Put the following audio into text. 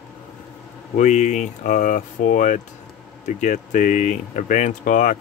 We afford to get the advanced box.